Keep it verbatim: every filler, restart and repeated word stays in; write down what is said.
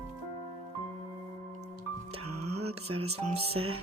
Так, зараз вам все.